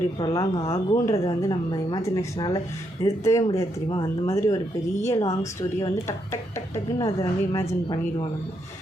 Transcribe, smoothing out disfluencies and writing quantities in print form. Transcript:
Prolong ஆகுன்றதை வந்து நம்ம இமேஜினேஷனால் நிறுத்தவே முடியாது தெரியுமா? அந்த மாதிரி ஒரு பெரிய லாங் ஸ்டோரியை வந்து டக் டக் டக் டக்குன்னு அதை வந்து இமேஜின் பண்ணிடுவோம் நம்ம.